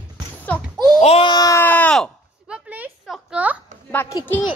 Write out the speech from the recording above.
Soccer. Oh! We're playing soccer, but kicking it.